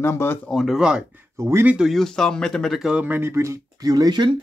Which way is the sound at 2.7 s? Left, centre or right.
Centre.